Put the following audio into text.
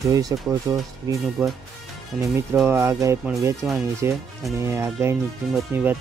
જોઈ શકો છો સ્ક્રીન ઉપર. અને મિત્રો, આ ગાય પણ વેચવાની છે અને આ ગાયની કિંમતની વાત.